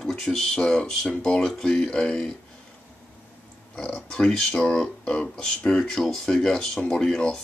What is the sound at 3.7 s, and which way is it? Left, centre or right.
Speech, centre.